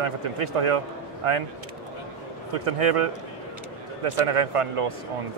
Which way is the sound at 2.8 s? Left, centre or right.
Right.